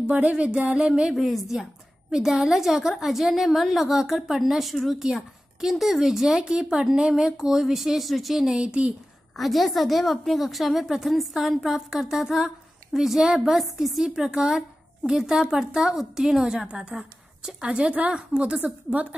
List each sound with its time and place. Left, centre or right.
0.0 s a sound: right
1.1 s a woman's voice: centre
8.5 s a sound: centre
9.4 s a woman's voice: centre
14.0 s a woman's voice: centre
18.6 s a woman's voice: right